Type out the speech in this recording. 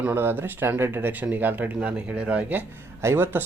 ನೋಡೋದಾದರೆ, standard deduction ಈಗ already ನಾನು ಹೇಳಿರೋ ಹಾಗೆ 50.